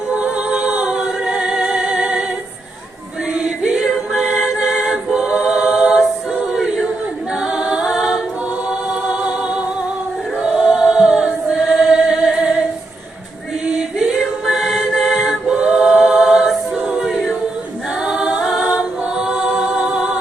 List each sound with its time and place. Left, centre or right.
0.1 s a capella: right
3.3 s music: centre
4.1 s a capella: centre
8.9 s music: right
10.3 s choir: centre
13.7 s a capella: centre
18.0 s a capella: centre
19.0 s music: centre